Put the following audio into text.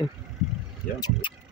Yeah.